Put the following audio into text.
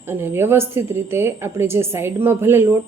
અને વ્યવસ્થિત રીતે આપણે જે સાઈડમાં ભલે લોટ